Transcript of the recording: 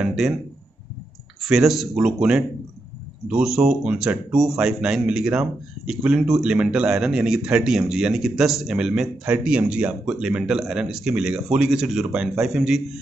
Contain ferrous gluconate 259 259 milligram equivalent to elemental iron, यानी कि 30 mg, यानी कि 10 ml में 30 mg आपको एलिमेंटल आयरन इसके मिलेगा। Folic acid 0.5 mg।